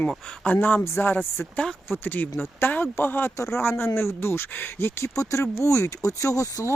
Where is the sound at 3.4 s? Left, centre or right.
Left.